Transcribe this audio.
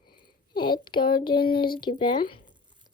Evet, gördüğünüz gibi.